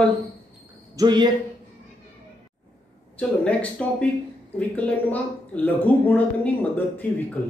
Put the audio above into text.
જોઈએ. ચલો, next topic, વિકલનમાં લઘુગુણકની મદદથી વિકલન.